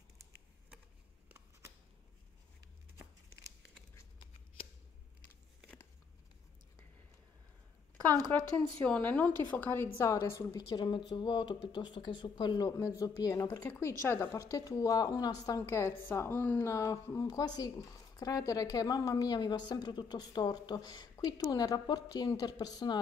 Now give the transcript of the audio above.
Cancro, attenzione, non ti focalizzare sul bicchiere mezzo vuoto piuttosto che su quello mezzo pieno, perché qui c'è da parte tua una stanchezza, un quasi credere che mamma mia mi va sempre tutto storto. Qui tu nei rapporti interpersonali